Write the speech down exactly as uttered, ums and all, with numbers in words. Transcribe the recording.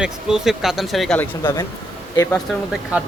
Exclusive কাতান sari collection পাবেন। এই পাঁচটার মধ্যে খাট।